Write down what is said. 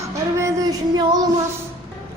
Arabaya dönüşüm ya olamaz.